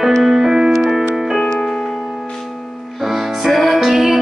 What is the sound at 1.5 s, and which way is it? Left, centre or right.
Piano, centre.